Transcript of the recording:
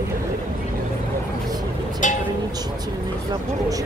Эти ограничительные заборчики.